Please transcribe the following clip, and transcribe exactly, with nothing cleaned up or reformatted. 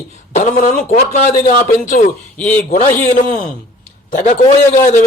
ధనమునను కోట్లాదిగా పెంచు ఈ గుణహీనం తెగకోయగా.